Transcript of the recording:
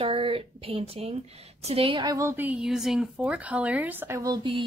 Start painting. Today I will be using four colors. I will be